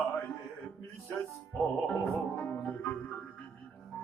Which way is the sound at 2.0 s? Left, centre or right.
Left.